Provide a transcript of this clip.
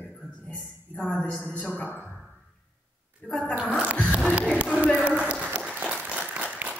いう感じです。いかがでしたでしょうか。よかったかな。ありがとうございます。